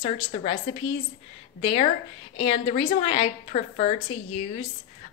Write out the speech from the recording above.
Search the recipes there. And the reason why I prefer to use